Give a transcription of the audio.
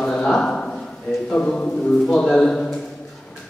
Lat. To był model.